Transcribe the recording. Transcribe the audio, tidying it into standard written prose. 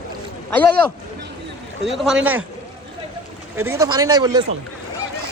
আইয়ো আইয়ো, এদিকে তো পানি নাই, এদিকে তো পানি নাই বললে চল।